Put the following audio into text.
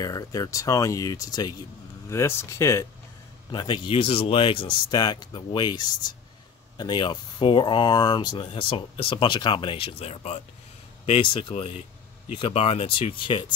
They're telling you to take this kit and I think use his legs and stack the waist, and they have four arms, and it has some, it's a bunch of combinations there, but basically you combine the two kits.